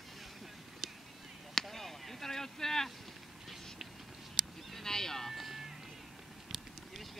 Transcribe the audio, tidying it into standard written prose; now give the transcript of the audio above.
言うたら4つ。 10分ないよ。